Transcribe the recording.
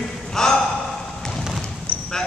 Hop. Back.